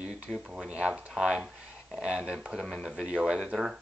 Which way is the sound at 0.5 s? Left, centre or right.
Centre.